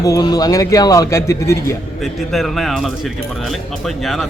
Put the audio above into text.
പോകുന്നു, അങ്ങനെയൊക്കെയാണല്ലോ ആൾക്കാർ തെറ്റിദ്ധരിക്കുക. തെറ്റിദ്ധാരണയാണത് ശരിക്കും പറഞ്ഞാൽ. അപ്പം ഞാൻ